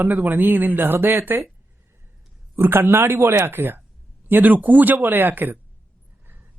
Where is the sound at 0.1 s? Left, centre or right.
Right.